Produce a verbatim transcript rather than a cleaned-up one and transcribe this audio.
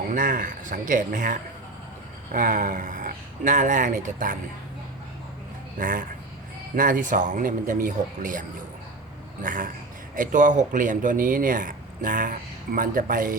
หน้าสังเกตไหมฮะ หน้าแรกเนี่ยจะตัน นะฮะ หน้าที่สองเนี่ยมันจะมีหกเหลี่ยมอยู่ นะฮะไอตัวหกเหลี่ยมตัวนี้เนี่ยนะฮะมันจะไป